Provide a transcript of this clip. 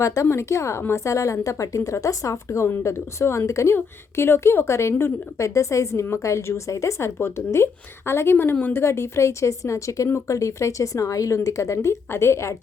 తర్వాత మనకి ఆ మసాలాలు అంతా పట్టిన తర్వాత సాఫ్ట్గా ఉండదు. సో అందుకని కిలోకి ఒక 2 పెద్ద సైజు నిమ్మకాయల జ్యూస్ అయితే సరిపోతుంది. అలాగే మనం ముందుగా డీప్ ఫ్రై చేసిన చికెన్ ముక్కలు డీప్ ఫ్రై చేసిన ఆయిల్ ఉంది కదండి, అదే యాడ్.